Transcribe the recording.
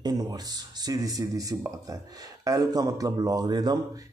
Inverse. सीधी सीधी सी बात है। L का मतलब लॉगरिदम,